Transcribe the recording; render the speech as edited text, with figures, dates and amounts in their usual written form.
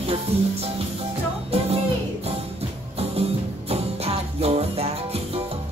Your feet. Stomp your feet. Pat your back.